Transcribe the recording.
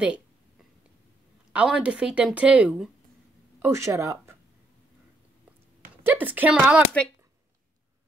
It. I want to defeat them too. Oh, shut up. Get this camera out of my face.